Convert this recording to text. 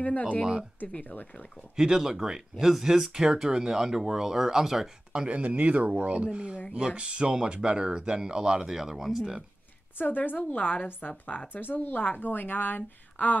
Even though Danny DeVito looked really cool. He did look great. Yeah. His character in the underworld, or I'm sorry, in the Neitherworld, looks so much better than a lot of the other ones did. So there's a lot of subplots. There's a lot going on.